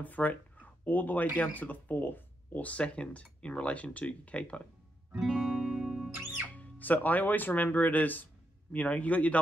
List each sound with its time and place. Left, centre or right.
0.0 s speech: left
5.2 s music: centre
6.2 s music: right
6.5 s speech: left